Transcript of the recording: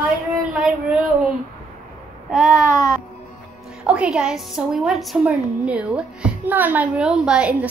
Spider in my room. Ah. Okay, guys, so we went somewhere new. Not in my room, but in the